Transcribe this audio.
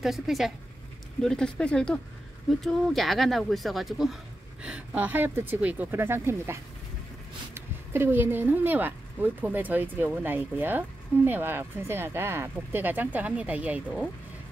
스페셜, 놀이터 스페셜도 이쪽에 아가 나오고 있어가지고 하엽도 치고 있고 그런 상태입니다. 그리고 얘는 홍매화, 올 봄에 저희 집에 온 아이고요. 홍매화 군생아가 목대가 짱짱합니다. 이 아이도.